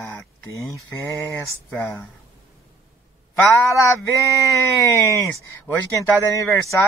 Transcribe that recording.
Tem festa. Parabéns! Hoje quem tá de aniversário.